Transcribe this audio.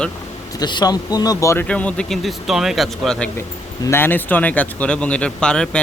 যেটা সম্পূর্ণ বডিটার মধ্যে কিন্তু স্টোনের কাজ করা থাকবে, ন্যানো স্টোনের কাজ করা। এবং এটার পাড়ের।